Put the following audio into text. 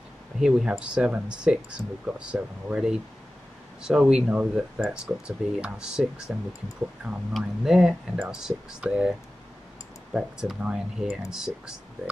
But here we have 7, 6, and we've got 7 already. So we know that that's got to be our 6. Then we can put our 9 there and our 6 there. Back to 9 here and 6 there.